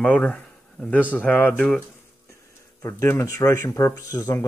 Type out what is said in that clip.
Motor, and this is how I do it. For demonstration purposes, I'm